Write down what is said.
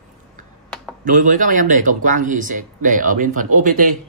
Đối với các anh em để cổng quang thì sẽ để ở bên phần OPT.